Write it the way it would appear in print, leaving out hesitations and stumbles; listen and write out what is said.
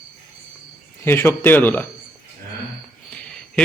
हे शोभते का तुला? हे?